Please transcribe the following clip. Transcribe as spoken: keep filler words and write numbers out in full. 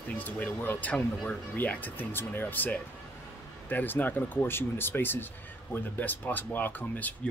Things the way the world tell them to work, react to things when they're upset. That is not gonna coerce you into spaces where the best possible outcome is.